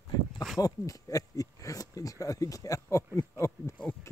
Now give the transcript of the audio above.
Okay. You try to get, oh no, don't.